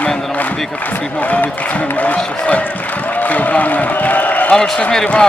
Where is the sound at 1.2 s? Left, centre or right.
Left.